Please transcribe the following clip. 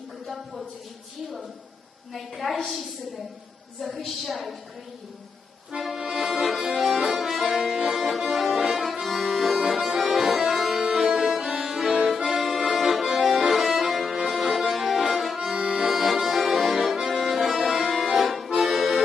Та потім і тілом найкращі сини захищають країну.